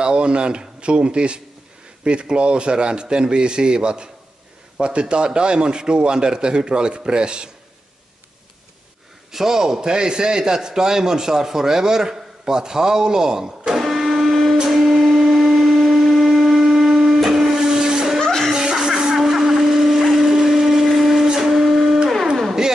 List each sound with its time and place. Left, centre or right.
0.0 s a man's voice: right
9.3 s a man's voice: centre
13.7 s printer: centre
14.6 s music: centre
15.0 s a sound: centre
16.6 s music: centre
17.6 s a sound: centre
18.2 s music: centre
18.5 s blender: centre
20.2 s a sound: centre